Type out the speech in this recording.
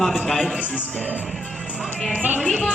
Lumapit kay Sis Beth. Yes, so muli po.